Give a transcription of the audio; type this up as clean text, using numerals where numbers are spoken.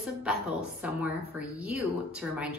Of Bethel somewhere for you to remind